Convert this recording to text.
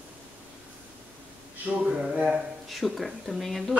Chucra, é. Chucra, também é do